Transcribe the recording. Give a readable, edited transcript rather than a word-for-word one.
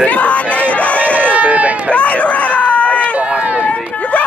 Come on, Navy! Burbank takes a final of the.